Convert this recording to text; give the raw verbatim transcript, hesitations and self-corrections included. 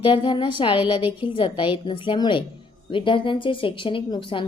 विद्यार्थ्यांना शाळेला देखील जाता येत नसल्यामुळे विद्यार्थ्यांचे शैक्षणिक नुकसान.